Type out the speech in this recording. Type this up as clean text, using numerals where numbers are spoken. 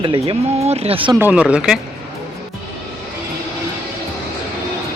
അല്ലേ എമ്മോ രസം ഉണ്ടാവും പറയുന്നത് ഇതൊക്കെ.